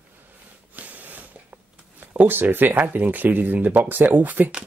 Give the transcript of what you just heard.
Also, if it had been included in the box set, all